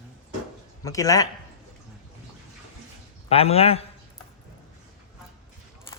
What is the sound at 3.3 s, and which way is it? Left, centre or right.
Speech, centre.